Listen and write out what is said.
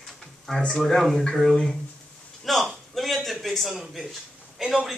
Alright, slow down there, Curly. No, let me at that big son of a bitch. Ain't nobody.